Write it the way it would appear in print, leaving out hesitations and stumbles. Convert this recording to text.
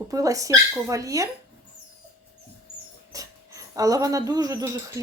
Купила сітку вольєр, але вона дуже-дуже.